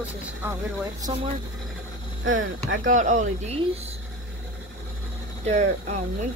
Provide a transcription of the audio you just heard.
It's right away somewhere. And I got all of these. They're